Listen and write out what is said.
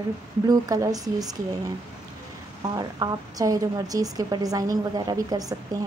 Blue colours use किए हैं। और आप चाहे जो मर्जी इसके ऊपर डिज़ाइनिंग वगैरह भी कर सकते हैं।